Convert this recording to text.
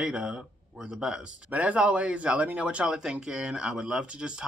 Jada were the best. But as always, y'all let me know what y'all are thinking. I would love to just talk.